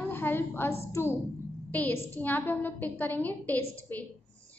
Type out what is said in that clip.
Help us to taste, यहाँ पे हम लोग टिक करेंगे टेस्ट पे।